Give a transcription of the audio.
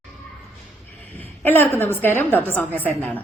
എല്ലാവർക്കും നമസ്കാരം. ഡോക്ടർ സൗമ്യ സരനാണ്.